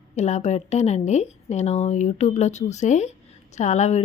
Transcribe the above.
ఇలా పెట్టానండి. నేను యూట్యూబ్లో చూసే చాలా.